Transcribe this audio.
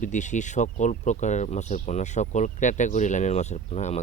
বিদেশি সকল প্রকারের মাছের পোনা, সকল ক্যাটাগরি লাইনের মাছের পোনা আমাদের।